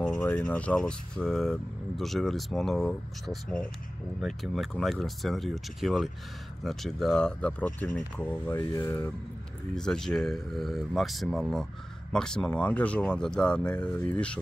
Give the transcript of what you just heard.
Nažalost, doživeli smo ono što smo u nekom najgorem scenariju očekivali, znači da protivnik izađe maksimalno angažovan, da da i više.